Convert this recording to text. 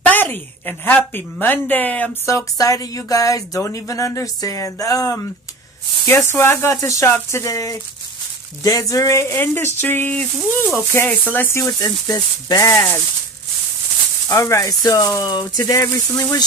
Everybody, and happy Monday. I'm so excited, you guys don't even understand. Guess where I got to shop today? Desiree Industries. Woo! Okay, so let's see what's in this bag. Alright, so today I recently went